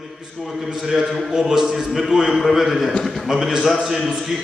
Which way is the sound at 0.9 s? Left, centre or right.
Centre.